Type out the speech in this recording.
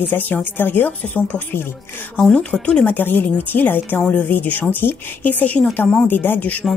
Extérieures se sont poursuivies. En outre, tout le matériel inutile a été enlevé du chantier. Il s'agit notamment des dalles du chemin.